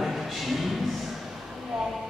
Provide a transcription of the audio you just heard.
Like cheese? Yeah.